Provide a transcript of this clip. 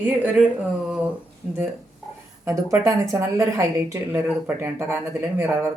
ഈ ഒരു ഇത് ദുപ്പട്ട എന്ന് വെച്ചാൽ നല്ലൊരു ഹൈലൈറ്റ് ഉള്ളൊരു ദുപ്പട്ടയാണ് കേട്ടോ. കാരണം ഇതിൽ മിറർ.